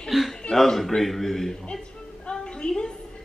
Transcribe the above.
That was a great video. It's from Cletus?